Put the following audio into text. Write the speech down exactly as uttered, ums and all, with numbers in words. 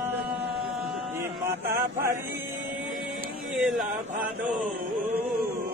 माता फरी भादो।